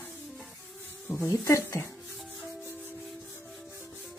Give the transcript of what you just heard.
Витерти.